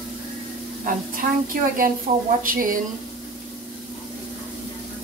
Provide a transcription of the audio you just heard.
And thank you again for watching.